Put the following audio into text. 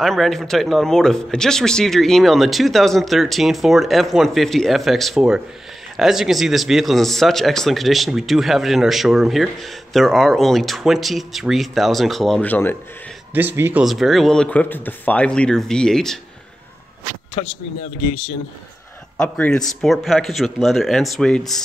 I'm Randy from Titan Automotive. I just received your email on the 2013 Ford F-150 FX4. As you can see, this vehicle is in such excellent condition. We do have it in our showroom here. There are only 23,000 kilometers on it. This vehicle is very well equipped with the 5-liter V8, touchscreen navigation, upgraded sport package with leather and suede.